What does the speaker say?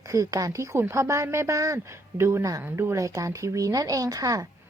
คือการที่คุณพ่อบ้านแม่บ้าน ดูหนังดูรายการทีวีนั่นเองค่ะ